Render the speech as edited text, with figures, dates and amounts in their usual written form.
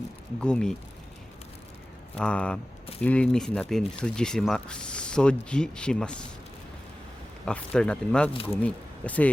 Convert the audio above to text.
Gumi, lilinisin natin. Soji shimasu. After natin maggumi. Kasi